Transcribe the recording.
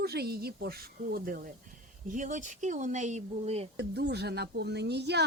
Дуже її пошкодили. Гілочки у неї були дуже наповнені.